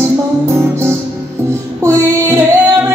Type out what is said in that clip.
With every